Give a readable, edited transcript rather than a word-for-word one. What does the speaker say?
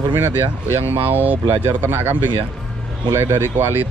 Berminat ya, yang mau belajar ternak kambing ya. Mulai dari kualitas.